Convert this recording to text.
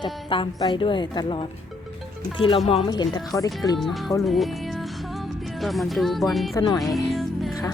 จะตามไปด้วยตลอด บางทีเรามองไม่เห็นแต่เขาได้กลิ่นเนาะเขารู้ ก็มาดูบอลซะหน่อยนะคะ